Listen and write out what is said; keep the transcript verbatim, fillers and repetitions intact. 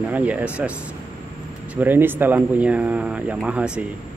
Menggunakan Y S S. Sebenarnya ini setelan punya Yamaha sih.